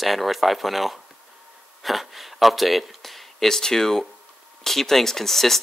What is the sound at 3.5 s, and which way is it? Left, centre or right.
Speech, centre.